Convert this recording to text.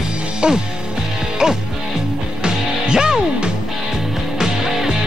Oh! Oh! Yo!